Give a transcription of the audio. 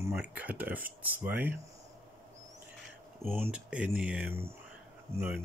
Cat F2 und NEM 9.